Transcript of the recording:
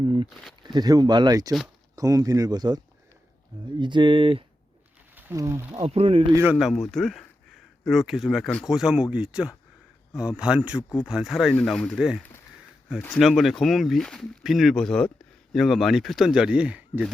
근데 대부분 말라 있죠. 검은 비늘버섯. 이제 앞으로는 이런 나무들, 이렇게 좀 약간 고사목이 있죠. 반 죽고 반 살아있는 나무들에 지난번에 검은 비늘버섯 이런 거 많이 폈던 자리에 이제.